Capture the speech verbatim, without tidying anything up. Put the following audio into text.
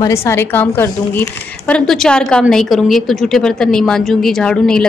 तुम्हारे सारे काम कर दूंगी, परंतु चार काम नहीं करूंगी। एक तो जूठे बर्तन नहीं मांजूंगी, झाड़ू नहीं।